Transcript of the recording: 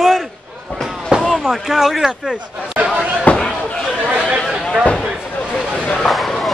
Good? Oh my God, look at that face.